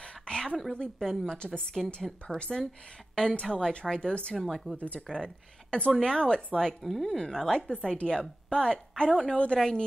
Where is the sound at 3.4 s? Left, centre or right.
Centre.